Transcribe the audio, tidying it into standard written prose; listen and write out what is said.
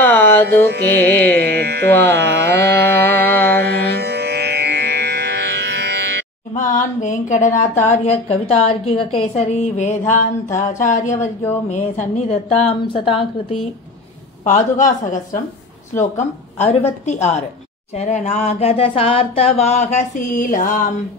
पादुके त्वाम्। श्रीमान् वेङ्कटनाथार्य कवितार्किककेसरी वेदान्ताचार्यवर्यो मे सन्निधत्तां सताकृति। पादुकासहस्रं श्लोकं 66। शरणागतसार्तवाहशीलां।